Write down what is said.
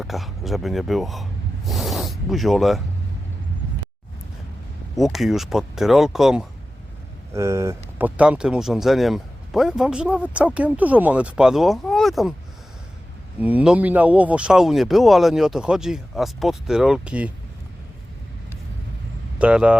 Żeby nie było. Buziole. Łuki już pod tyrolką. Pod tamtym urządzeniem. Powiem Wam, że nawet całkiem dużo monet wpadło, ale tam nominałowo szału nie było, ale nie o to chodzi. A spod tyrolki tada.